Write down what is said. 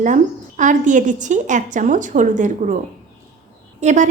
আর দিয়ে দিচ্ছি 1 চামচ হলুদের গুঁড়ো। এবারে।